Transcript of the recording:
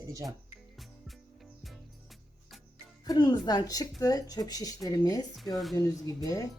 Edeceğim. Fırınımızdan çıktı çöp şişlerimiz gördüğünüz gibi.